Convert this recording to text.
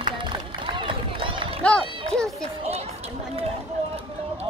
No, two sisters and one brother.